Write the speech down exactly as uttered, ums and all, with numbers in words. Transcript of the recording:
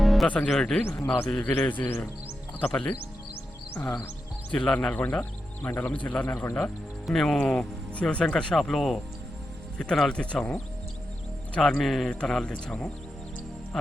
సంజయ్ రెడ్డి, మాది విలేజ్ కొత్తపల్లి, ఆ, జిల్లా నల్గొండ, మండలం జిల్లా నల్గొండ. మేము శివశంకర్ షాప్లో విత్తనాలు తెచ్చాము, చార్మి విత్తనాలు తెచ్చాము.